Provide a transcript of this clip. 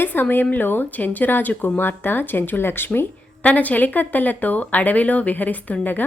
సమయంలో చెంచురాజు కుమార్తె చెంచులక్ష్మి తన చెలికత్తెలతో అడవిలో విహరిస్తుండగా.